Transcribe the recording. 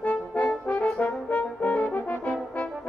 (no speech)